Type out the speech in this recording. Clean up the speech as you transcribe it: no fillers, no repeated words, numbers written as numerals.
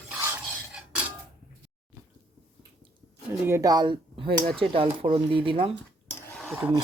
এদিকে ডাল হয়ে গেছে, ডাল ফোড়ন দিয়ে দিলাম একটু।